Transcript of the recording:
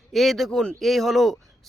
এই দেখুন, এই হলো।